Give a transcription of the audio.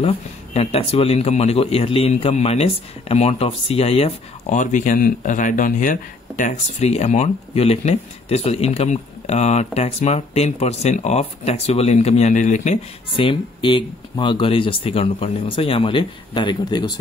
ल, यहाँ taxable income भनेको yearly income minus amount of CIF, or we can write down here tax free amount, यो लेख्ने। त्यसपछि income ट्याक्समा 10% of taxable income यहाँनिर लेख्ने, सेम एकमा गरे जस्तै गर्नुपर्ने हुन्छ। यहाँ मैले डाइरेक्ट गरिदिएको छु।